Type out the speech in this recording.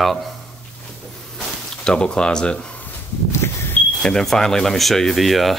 Out. Double closet. And then finally, let me show you the